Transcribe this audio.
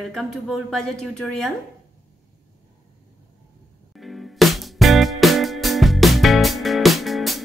Welcome to Bol Panja tutorial.